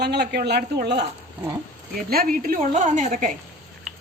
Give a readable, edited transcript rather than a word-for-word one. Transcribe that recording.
ങ്ങളൊക്കെ ഉള്ളടത്തും ഉള്ളതാ. ഏ? എല്ലാ വീട്ടിലും ഉള്ളതാന്നേ അതൊക്കെ.